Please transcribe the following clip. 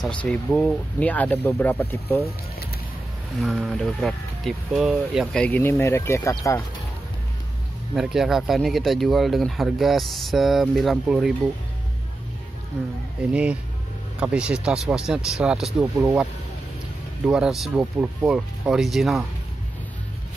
100.000. Ini ada beberapa tipe. Nah, ada beberapa tipe yang kayak gini merek YKK. Merek YKK ini kita jual dengan harga 90.000. Nah, ini kapasitas wattnya 120 watt, 220 volt original.